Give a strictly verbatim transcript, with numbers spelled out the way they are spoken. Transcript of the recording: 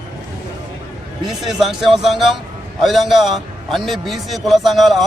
BC సంక్షేమ సంఘం, ఆ విధంగా అన్ని బీసీ కుల సంఘాల.